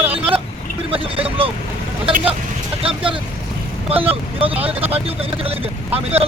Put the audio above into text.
ఈరోజు భారతీయ జనతా పార్టీ.